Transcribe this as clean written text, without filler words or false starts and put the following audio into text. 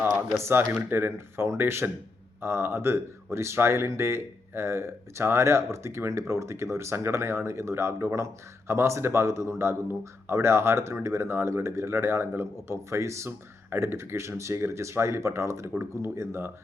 Gaza humanitarian foundation അത് ഒരു ഇസ്രായേലിൻ്റെ ചാരവൃത്തിക്ക് വേണ്ടി പ്രവർത്തിക്കുന്ന ഒരു സംഘടനയാണ് എന്നൊരു ആരോപണം ഹമാസിൻ്റെ ഭാഗത്തു നിന്നുണ്ടാകുന്നു. അവിടെ ആഹാരത്തിന് വേണ്ടി വരുന്ന ആളുകളുടെ വിരലടയാളങ്ങളും ഒപ്പം ഫേസും ഐഡന്റിഫിക്കേഷനും ശേഖരിച്ച് ഇസ്രായേലി പട്ടാളത്തിന് കൊടുക്കുന്നു എന്ന